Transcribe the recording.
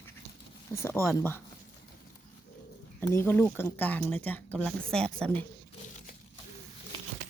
ก็สะอ่อนบ่ อันนี้ก็ลูกกลางๆนะจ๊ะกำลังแซ่บซ้ำเนี่ย